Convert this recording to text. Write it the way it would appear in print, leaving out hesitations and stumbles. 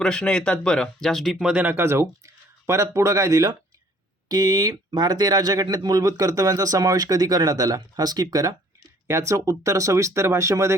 प्रश्न येतात बरं, जास्त डीपमध्ये नका जाऊ. परत पुढं काय दिलं की भारतीय राज्यघटनेत मूलभूत कर्तव्यांचा समावेश कधी करण्यात आला? हा स्किप करा. याचं उत्तर सविस्तर भाषेमध्ये.